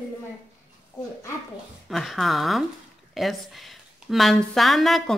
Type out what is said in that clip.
Con apple. Ajá. Es manzana con.